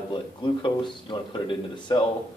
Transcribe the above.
Blood glucose, you want to put it into the cell.